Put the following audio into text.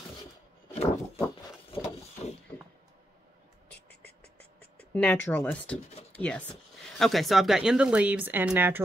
Naturalist. Yes. Okay, so I've got In the Leaves and